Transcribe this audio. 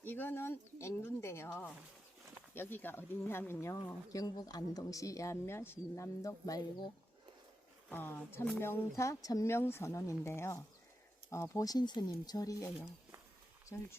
이거는 앵두인데요. 여기가 어디냐면요. 경북 안동시 예안면 신남동 말고 천명사 천명선원인데요. 보신스님 절이에요. 절.